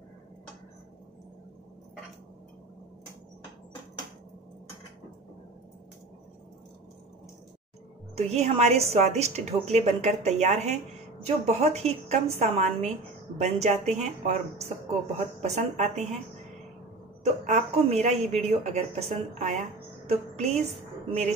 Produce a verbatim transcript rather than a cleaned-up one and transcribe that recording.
तो ये हमारे स्वादिष्ट ढोकले बनकर तैयार हैं, जो बहुत ही कम सामान में बन जाते हैं और सबको बहुत पसंद आते हैं। तो आपको मेरा ये वीडियो अगर पसंद आया तो प्लीज़ मेरे।